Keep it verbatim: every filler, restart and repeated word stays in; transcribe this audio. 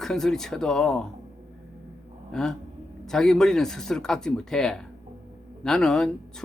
큰 소리 쳐도 어? 자기 머리는 스스로 깎지 못해. 나는.